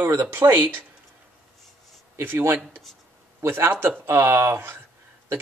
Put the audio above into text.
Over the plate, if you went without the